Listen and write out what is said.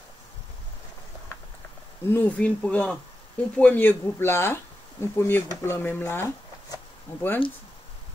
Nou vin pran yon premye gwoup la, yon premye gwoup lan menm la. Konprann?